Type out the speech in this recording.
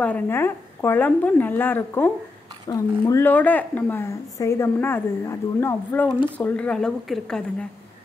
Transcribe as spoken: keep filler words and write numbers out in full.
பாருங்கள், குழம்பும் நல்லாயிருக்கும். முள்ளோடு நம்ம செய்தோம்னா அது அது ஒன்றும் அவ்வளோ ஒன்றும் சொல்கிற அளவுக்கு இருக்காதுங்க.